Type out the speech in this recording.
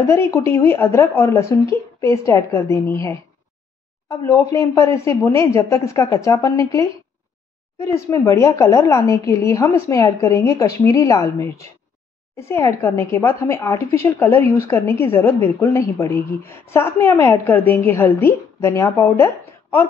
दरदरी कुटी हुई अदरक और लहसुन की पेस्ट ऐड कर देनी है। अब लो फ्लेम पर इसे भुनें जब तक इसका कच्चापन निकले। फिर इसमें बढ़िया कलर लाने के लिए हम इसमें ऐड करेंगे कश्मीरी लाल मिर्च। इसे ऐड करने के बाद हमें artificial colour use करने की ज़रूरत बिल्कुल नहीं पड़ेगी। साथ में हम ऐड कर देंगे हल्दी, धनिया पाउडर और